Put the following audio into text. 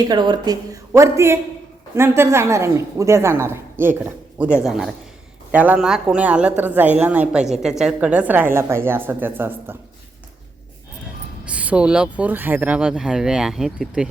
इकडं वरती वरती ये, नंतर जाणार आहे मी, उद्या जाणार आहे. ये इकडं, उद्या जाणार आहे. त्याला ना कोणी आलं तर जायला नाही पाहिजे, त्याच्याकडंच राहायला पाहिजे असं त्याचं असतं. सोलापूर हैदराबाद हायवे आहे तिथे.